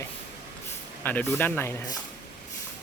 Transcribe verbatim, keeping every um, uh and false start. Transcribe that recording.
อ่ะเดี๋ยวดูด้านในนะฮะ